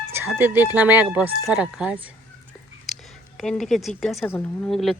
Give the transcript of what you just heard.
ছাদে দেখলাম এক বস্তা রাখা আছে। ক্যান্ডিকে জিজ্ঞাসা করলাম এগুলো।